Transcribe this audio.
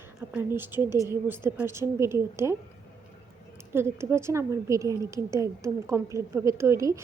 আপনারা নিশ্চয়ই দেখে বুঝতে পারছেন ভিডিওতে। তো দেখতে পাচ্ছেন আমার বিরিয়ানি কিন্তু একদম কমপ্লিটভাবে তৈরি।